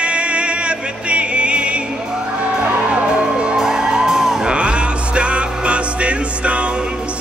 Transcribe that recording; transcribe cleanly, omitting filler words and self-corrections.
Everything. Now I'll stop busting stones.